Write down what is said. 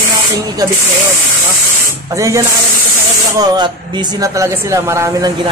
Nating ikabit ngayon. No? Pasensya na kayo dito sa area ko at busy na talaga sila. Marami nang ginagawa.